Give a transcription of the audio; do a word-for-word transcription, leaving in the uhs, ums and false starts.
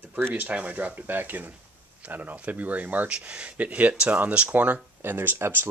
The previous time I dropped it back in, I don't know, February, March, it hit uh, on this corner, and there's absolutely